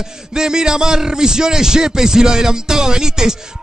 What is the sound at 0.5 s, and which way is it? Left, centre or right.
Speech, centre.